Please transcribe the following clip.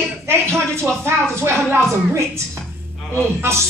$800 to $1,000, $1,200 of rent. A